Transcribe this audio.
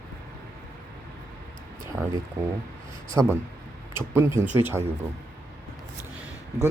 잘 알겠고, 4번 적분 변수의 자유로. 이건.